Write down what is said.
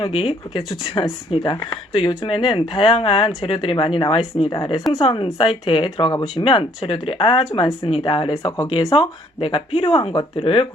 그렇게 좋지는 않습니다. 또 요즘에는 다양한 재료들이 많이 나와 있습니다. 그래서 생선 사이트에 들어가 보시면 재료들이 아주 많습니다. 그래서 거기에서 내가 필요한 것들을